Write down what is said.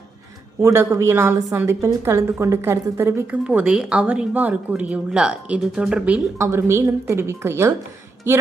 ஊடகவியலாளர் சந்திப்பில் கலந்து கொண்டு கருத்து தெரிவிக்கும் போதே அவர் இவ்வாறு கூறியுள்ளார். இது தொடர்பில் அவர் மேலும் தெரிவிக்கையில்,